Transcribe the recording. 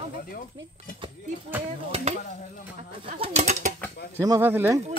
Sí puedo. Sí, más fácil, ¿eh?